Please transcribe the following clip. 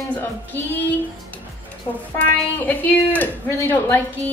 Of ghee for frying. If you really don't like ghee,